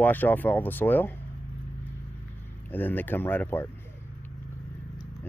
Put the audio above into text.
Wash off all the soil, and then they come right apart.